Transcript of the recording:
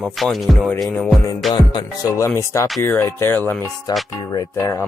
My fun, you know it ain't a one and done. So let me stop you right there, let me stop you right there.